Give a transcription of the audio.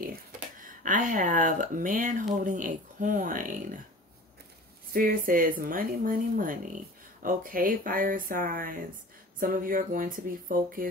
I have man holding a coin. Spirit says money, money, money. Okay, fire signs. Some of you are going to be focused.